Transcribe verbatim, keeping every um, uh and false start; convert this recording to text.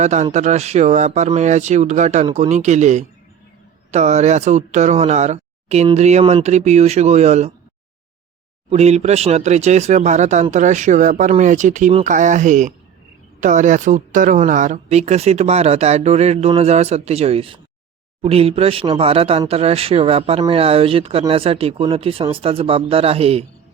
भारत आंतरराष्ट्रीय व्यापार मेळ्याचे उद्घाटन कोणी केले? तर याचं उत्तर होणार केंद्रीय मंत्री पियुष गोयल. पुढील प्रश्न, त्रेचाळीसव्या भारत आंतरराष्ट्रीय व्यापार मेळ्याची थीम काय आहे? तर याचं उत्तर होणार विकसित भारत at the rate दोन हजार सत्तेचाळीस. पुढील प्रश्न, भारत आंतरराष्ट्रीय व्यापार मेळा आयोजित करण्यासाठी कोणती संस्था जबाबदार आहे?